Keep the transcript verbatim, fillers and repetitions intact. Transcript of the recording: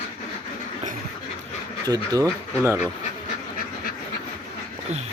চোদ্দো, পনেরো।